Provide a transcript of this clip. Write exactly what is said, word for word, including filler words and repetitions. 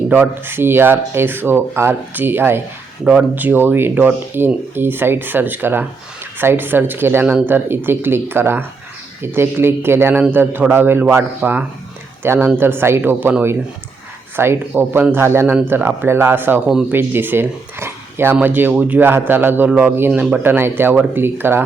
Dot C R S O R G I dot G O V dot in he site search करा. Site search केल्यानंतर इथे click करा. इथे click केल्यानंतर थोडा वेळ वाट पहा. त्यानंतर साईट ओपन होईल. साईट ओपन झाल्यानंतर आपल्याला असा होम पेज दिसेल. यामध्ये उजव्या हाताला जो log in button आहे, त्यावर क्लिक करा.